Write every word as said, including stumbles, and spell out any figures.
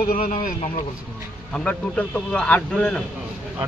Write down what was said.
জনের নামে মামলা করেছেন? আমরা টোটাল তো আট জনের নামে।